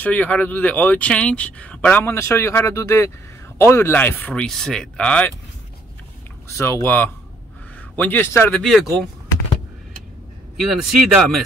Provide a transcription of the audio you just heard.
Show you how to do the oil change, but I'm gonna show you how to do the oil life reset. All right, so when you start the vehicle, you're gonna see that.